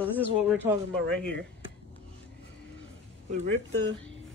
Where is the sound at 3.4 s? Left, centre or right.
Right.